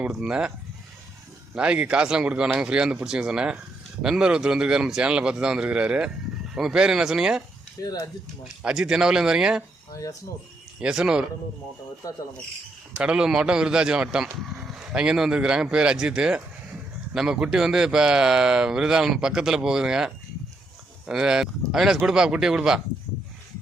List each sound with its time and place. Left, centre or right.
0.0 s a man's voice: centre
1.5 s a man's voice: centre
8.6 s a man's voice: centre
9.9 s speech: left
10.8 s a man's voice: centre
13.0 s a man's voice: centre